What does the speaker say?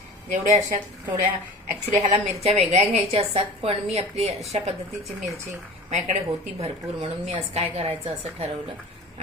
जेवढ्या अशा थोड्या, ॲक्च्युली ह्याला मिरच्या वेगळ्या घ्यायच्या असतात, पण मी आपली अशा पद्धतीची मिरची माझ्याकडे होती भरपूर, म्हणून मी आज काय करायचं असं ठरवलं.